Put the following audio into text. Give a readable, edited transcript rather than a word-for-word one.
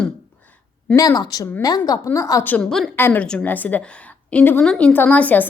Mən açım, mən qapını açım. Bu əmr cümləsidir. İndi bunun intonasiyası.